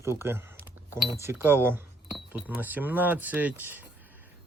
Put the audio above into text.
Штуки. Кому цікаво, тут на 17.